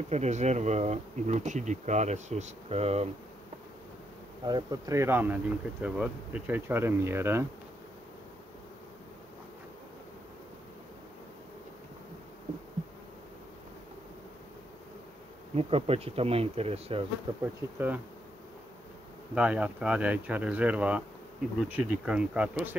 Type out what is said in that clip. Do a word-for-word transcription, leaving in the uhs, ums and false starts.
Câtă rezervă glucidică are sus, că are pe trei rame din câte văd, deci aici are miere. Nu căpăcită mă interesează, căpăcită, da, iată, are aici rezerva glucidică în catos.